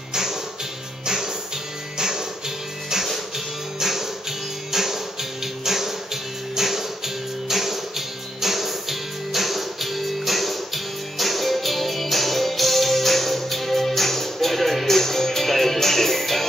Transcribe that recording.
Why don't you play us a tune, pal?